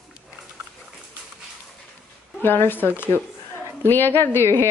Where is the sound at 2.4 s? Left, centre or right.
Left.